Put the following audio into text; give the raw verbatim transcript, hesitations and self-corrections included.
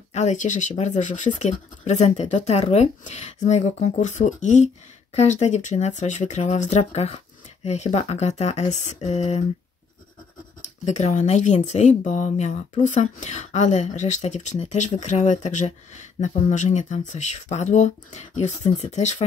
Ale cieszę się bardzo, że wszystkie prezenty dotarły z mojego konkursu i każda dziewczyna coś wygrała w zdrapkach. Chyba Agata S. Wygrała najwięcej, bo miała plusa, ale reszta dziewczyny też wygrały, także na pomnożenie tam coś wpadło. Justynce też fajnie.